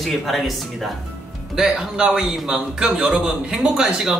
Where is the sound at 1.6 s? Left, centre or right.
Centre.